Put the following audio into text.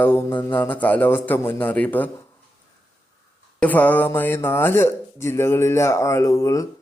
ാകുമെന്നാണ് കാലാവസ്ഥ മുന്നറിയിപ്പ്. ഭാഗമായി 4 ജില്ലകളിലെ ആളുകൾ.